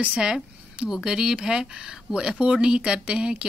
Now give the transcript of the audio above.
है, वो गरीब है, वो अफोर्ड नहीं करते हैं कि।